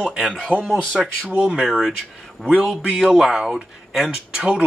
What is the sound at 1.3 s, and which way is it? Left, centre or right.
Speech, centre.